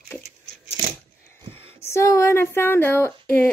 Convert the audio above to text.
Okay. So, and I found out it